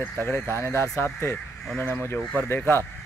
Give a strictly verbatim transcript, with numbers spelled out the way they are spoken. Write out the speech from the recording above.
तगड़े थानेदार साहब थे, उन्होंने मुझे ऊपर देखा।